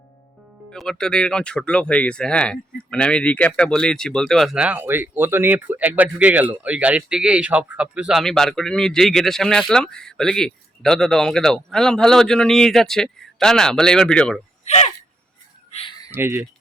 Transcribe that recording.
করতে করতে এরকম ছোট লোক হয়ে গেছে। হ্যাঁ, মানে আমি রিক্যাপটা বলে দিচ্ছি, বলতে পারছ না। ওই ও তো নিয়ে একবার ঢুকে গেল ওই গাড়ির থেকে, এই সব সব কিছু আমি বার করে নিয়ে যেই গেটের সামনে আসলাম, বলে কি দাও দাও দাও আমাকে দাও। বললাম ভালো, ওর জন্য নিয়ে যাচ্ছে, তা না বলে এবার ভিডিও করো। এই যে।